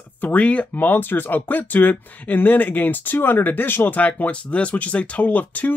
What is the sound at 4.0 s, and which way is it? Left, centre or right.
Speech, left.